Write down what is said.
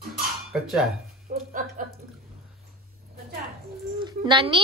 कच्चा है। नानी।